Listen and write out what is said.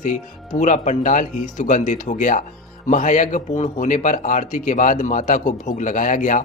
से पूरा पंडाल ही सुगंधित हो गया। महायज्ञ पूर्ण होने पर आरती के बाद माता को भोग लगाया गया।